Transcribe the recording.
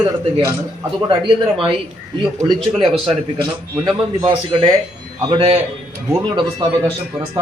നടത്തുകയാണ്. അതുകൊണ്ട് അടിയന്തരമായി ഈ ഒളിച്ചുകളി അവസാനിപ്പിക്കണം. മുനമ്പം നിവാസികളുടെ അവിടെ ഭൂമി ഉടമസ്ഥാവകാശം.